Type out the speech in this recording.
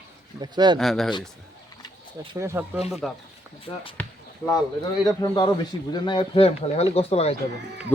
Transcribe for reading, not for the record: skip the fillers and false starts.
দেখছেন? হ্যাঁ, দেখা গেছে। 1 থেকে 7 পর্যন্ত দাঁত। এটা লাল, এটা ফ্রেমটা আরো বেশি, বুঝেন না? এর ফ্রেম খালি খালি গোস্ত লাগাইতে হবে।